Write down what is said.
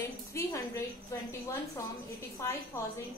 321 from 85,000.